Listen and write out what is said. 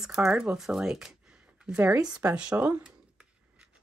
Card will feel like very special.